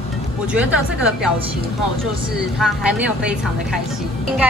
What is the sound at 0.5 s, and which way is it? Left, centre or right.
Speech, centre.